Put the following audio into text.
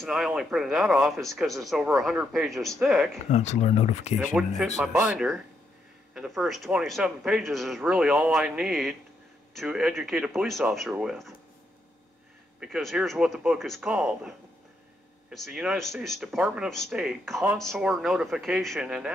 And I only printed that off is because it's over 100 pages thick. Consular notification. And it wouldn't fit my binder. And the first 27 pages is really all I need to educate a police officer with. Because here's what the book is called. It's the United States Department of State Consular Notification and